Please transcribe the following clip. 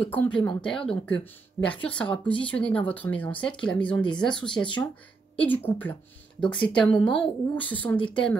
Complémentaire. Donc Mercure sera positionné dans votre maison 7, qui est la maison des associations et du couple. Donc c'est un moment où ce sont des thèmes.